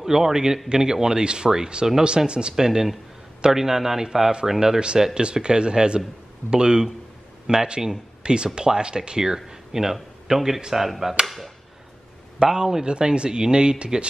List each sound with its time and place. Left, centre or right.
0.0 s speech: centre
12.4 s speech: centre
12.8 s speech: right